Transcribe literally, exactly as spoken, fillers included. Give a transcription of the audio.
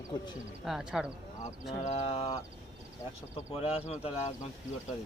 করছি। হ্যাঁ, ছাড়ো। আপনারা এক সপ্তাহ পরে আসবেন, তাহলে একদম পিওরটা।